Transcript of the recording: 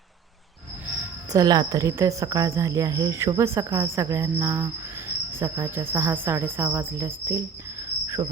चला तर इथे सकाळ झाली आहे. शुभ सकाळ सगळ्यांना. सकाळच्या 6, 6:30 वाजले असतील. शुभ.